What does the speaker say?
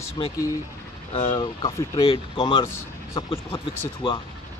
जिसमें कि काफ़ी ट्रेड, कॉमर्स सब कुछ बहुत विकसित हुआ।